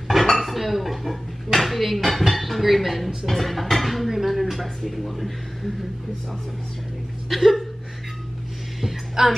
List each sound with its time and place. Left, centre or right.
0.2 s speech: centre
7.2 s speech: centre
9.2 s speech: centre